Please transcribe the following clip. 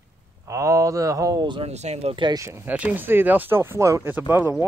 All the holes are in the same location. As you can see, they'll still float. It's above the water.